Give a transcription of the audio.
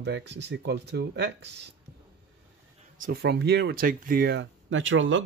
X is equal to x. So from here, we take the natural log.